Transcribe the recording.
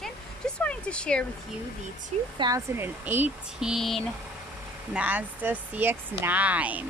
Just wanting to share with you the 2018 Mazda CX-9.